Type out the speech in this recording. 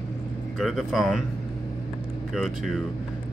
Go to the phone, go to